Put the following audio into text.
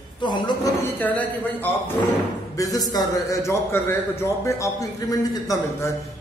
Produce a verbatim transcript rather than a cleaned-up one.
तो हम लोग का तो ये कहना है कि भाई आप जो बिजनेस कर रहे हैं, जॉब कर रहे हैं, तो जॉब में आपको इंक्रीमेंट भी कितना मिलता है।